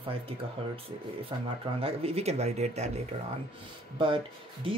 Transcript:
gigahertz, if I'm not wrong. We can validate that later on. But these